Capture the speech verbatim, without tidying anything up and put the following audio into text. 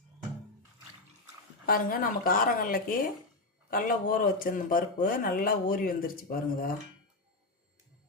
பாருங்கள், நம்ம காரக்கடலைக்கு கடலை ஊற வச்சிருந்த பருப்பு நல்லா ஊறி வந்துருச்சு பாருங்கதா.